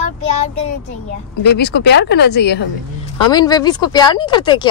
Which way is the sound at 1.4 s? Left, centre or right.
Left.